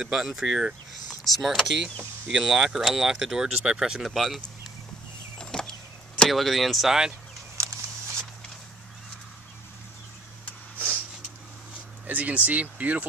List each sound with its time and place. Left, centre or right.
0.0 s speech: centre
4.1 s speech: centre
5.4 s a sound: centre
6.2 s speech: centre
7.5 s a sound: right
12.1 s speech: right